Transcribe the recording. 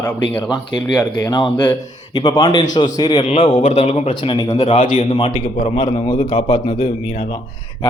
அப்படிங்கிறதான் கேள்வியாக இருக்குது. ஏன்னா வந்து இப்போ பாண்டியன் ஸ்டோர்ஸ் சீரியலில் ஒவ்வொருத்தவங்களுக்கும் பிரச்சனை. இன்றைக்கி வந்து ராஜி வந்து மாட்டிக்க போகிற மாதிரி இருந்தபோது காப்பாற்றினது மீனா தான்.